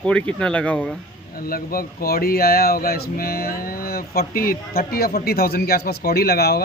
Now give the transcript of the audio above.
कौड़ी कितना लगा होगा? लगभग कौड़ी आया होगा इसमें 30 या 40,000 के आसपास कौड़ी लगा होगा।